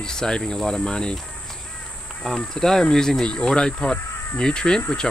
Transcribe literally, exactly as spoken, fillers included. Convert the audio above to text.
Saving a lot of money. Um, today I'm using the Autopot nutrient, which I